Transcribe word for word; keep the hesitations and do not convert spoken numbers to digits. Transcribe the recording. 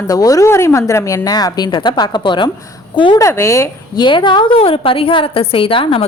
அந்த ஒரு வரி மந்திரம் என்ன அப்படின்றத பார்க்க போகிறோம். கூடவே ஏதாவது ஒரு பரிகாரத்தை செய்தால் நமக்கு.